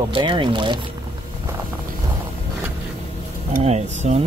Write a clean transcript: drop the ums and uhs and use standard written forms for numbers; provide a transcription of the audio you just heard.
Bearing with. Alright, so in